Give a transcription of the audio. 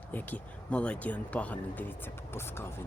Які молоді, он пагони, дивіться, попускав він.